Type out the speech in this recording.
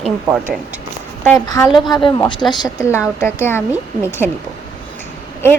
Important. তাই ভালোভাবে মশলার সাথে লাউটাকে আমি মেখে নিব। এর।